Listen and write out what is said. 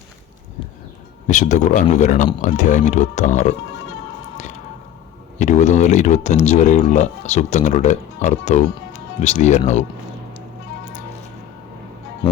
വിശുദ്ധ ഖുർആൻ വിവരണം അധ്യായം 26, 20 മുതൽ 25 വരെയുള്ള സൂക്തങ്ങളുടെ അർത്ഥവും വിശദീകരണവും.